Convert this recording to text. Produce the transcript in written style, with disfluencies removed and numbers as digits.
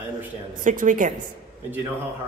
I understand that. 6 weekends. And do you know how hard?